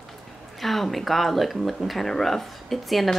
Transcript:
Oh my god, look, I'm looking kind of rough. It's the end of the